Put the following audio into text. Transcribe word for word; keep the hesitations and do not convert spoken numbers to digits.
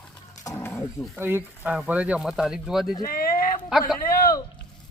એક આ ભલે જે અમાર તારીખ જોવા દેજે. આ ક-